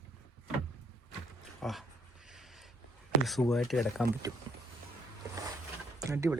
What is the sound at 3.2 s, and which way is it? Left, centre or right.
Speech, centre.